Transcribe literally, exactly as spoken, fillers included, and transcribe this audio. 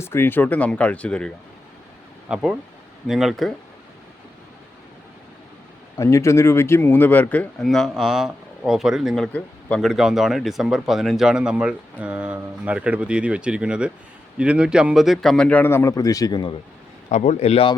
Screenshot നമുക്ക് അയച്ചു തരിക. അപ്പോൾ നിങ്ങൾക്ക് അഞ്ഞൂറ്റൊന്ന് രൂപയ്ക്ക് മൂന്ന് പേർക്ക് എന്ന ആ ഓഫറിൽ നിങ്ങൾക്ക് പങ്കെടുക്കാവുന്നതാണ്. ഡിസംബർ പതിനഞ്ചാണ് നമ്മൾ ആ, നറുക്കെടുപ്പ് തീയതി വെച്ചിരിക്കുന്നത്. ഇരുന്നൂറ്റി അമ്പത് കമൻറ്റാണ് നമ്മൾ പ്രതീക്ഷിക്കുന്നത്. അപ്പോൾ എല്ലാവരും.